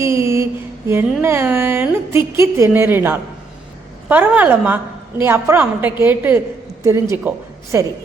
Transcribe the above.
என்னன்னு திக்கி திணறினாள். பரவாயில்லம்மா, நீ அப்புறம் அவன்கிட்ட கேட்டு தெரிஞ்சுக்கோ. சரி.